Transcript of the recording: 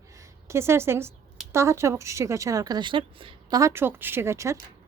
Keserseniz daha çabuk çiçek açar arkadaşlar. Daha çok çiçek açar.